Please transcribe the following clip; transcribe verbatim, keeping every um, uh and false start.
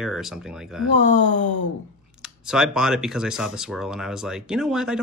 Or something like that. Whoa. So I bought it because I saw the swirl and I was like, you know what? I don't.